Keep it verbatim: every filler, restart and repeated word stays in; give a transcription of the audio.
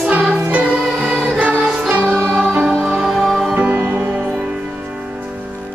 Ty nasz dom.